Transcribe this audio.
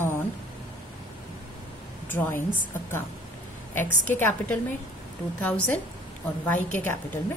On drawings account. X के capital में 2000 और Y के कैपिटल में।